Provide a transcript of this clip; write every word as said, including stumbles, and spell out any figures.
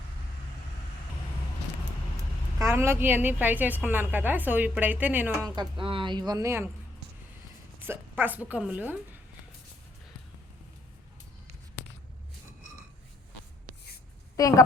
కారంలోకి ఇవన్నీ ఫ్రై చేసుకున్నాను కదా. సో ఇప్పుడైతే నేను ఇంకా ఇవన్నీ అను సో పసుపు కమ్ములు ఇంకా.